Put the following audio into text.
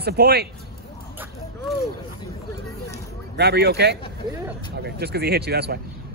That's the point. Rob, are you okay? Yeah. Okay, just because he hit you, that's why.